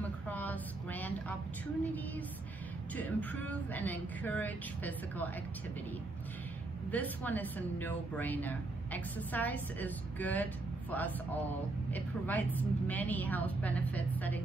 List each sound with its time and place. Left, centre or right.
0.0 s a sound: centre
3.0 s speech: centre
6.9 s speech: centre